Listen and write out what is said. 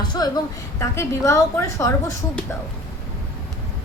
আসো এবং তাকে বিবাহ করে সর্বসুখ দাও।